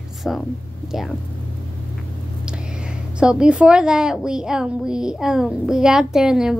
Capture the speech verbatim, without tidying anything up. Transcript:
So yeah. So before that, we um we um we got there and then.